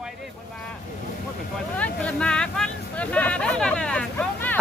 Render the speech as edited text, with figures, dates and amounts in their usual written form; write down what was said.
เปิดหนาก่อนเปิดหนาเด้อนั่นน่ะเขามา